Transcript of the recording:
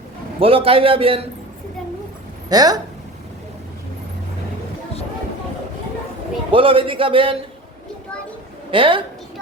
બોલો કાવ્યા બેન. હે, બોલો વેદિકા બેન. હે?